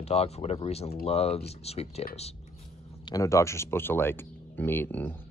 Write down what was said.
Dog, for whatever reason, loves sweet potatoes. I know dogs are supposed to like meat and